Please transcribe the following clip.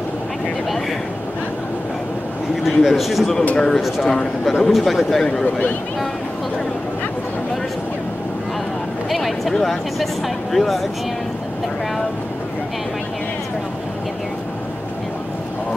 I can do better. You can do better. She's a little nervous talking, but who would you like to thank real quick? Coulter Motorsport. Anyway, Relax. Tempest Cycles Relax. And the crowd and my parents for helping me get here. And